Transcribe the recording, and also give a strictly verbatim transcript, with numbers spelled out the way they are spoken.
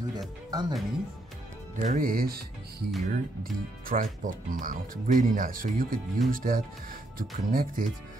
That underneath there is here the tripod mount, really nice. So you could use that to connect it.